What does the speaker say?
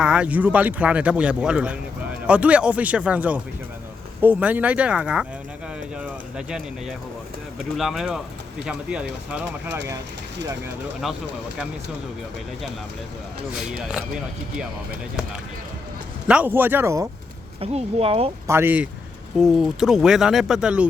ယူရိုပါလိဖလားနဲ့ဓာတ်ပုံရိုက်ဖို့အဲ့လိုလား။အော်သူ့ရဲ့ official fan zone။ Official fan zone။ ဟို Man United က အဲနကကျတော့ legend အနေနဲ့ရိုက်ဖို့ပေါ့။ဘယ်သူလာမလဲတော့သေချာမသိရသေးဘူး။စာတော့မထွက်လာခင်ကြည့်လာခင်သူတို့ announce လုပ်မယ်ပေါ့။ Coming soon ဆိုပြီးတော့ဘယ် legend လာမလဲဆိုတာအဲ့လိုပဲရေးထားတယ်နောက်ပြီးတော့ကြည့်ကြည့်ရမှာဘယ် legend လာမလဲဆိုတော့။ နောက်ဟိုကကြတော့အခုဟိုကရောဘာတွေဟိုသူတို့ weather နဲ့ပတ်သက်လို့။